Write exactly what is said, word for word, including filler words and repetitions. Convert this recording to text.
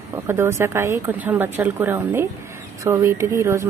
ఒక దోసకాయ, కొంచెం బచ్చల కూర ఉంది. సో వీటిని ఈరోజు.